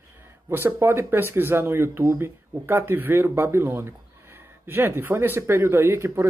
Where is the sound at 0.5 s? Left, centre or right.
Right.